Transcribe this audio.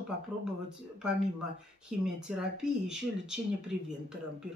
Попробовать помимо химиотерапии еще лечение превентором.